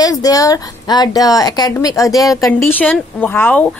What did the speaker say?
Their academic, their condition, how.